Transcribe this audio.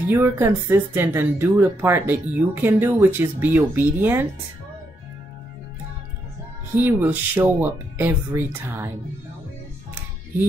You're consistent and do the part that you can do, which is be obedient, He will show up every time. He